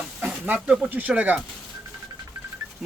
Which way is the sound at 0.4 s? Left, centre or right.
Centre.